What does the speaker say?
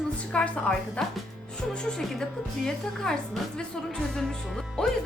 Çıkarsa arkada şunu şu şekilde pıt diye takarsınız ve sorun çözülmüş olur. O yüzden